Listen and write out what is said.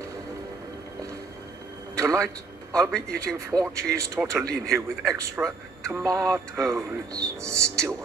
Tonight, I'll be eating 4 cheese tortellini with extra tomatoes. Stuart.